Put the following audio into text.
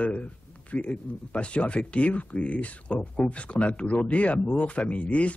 Puis, passion affective, qui recoupe ce qu'on a toujours dit, amour, familisme.